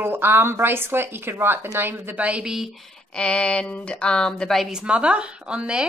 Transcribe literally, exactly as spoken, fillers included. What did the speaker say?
Arm bracelet. You could write the name of the baby and um, the baby's mother on there.